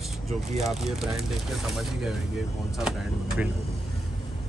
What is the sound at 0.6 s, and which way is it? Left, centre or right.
Speech, centre.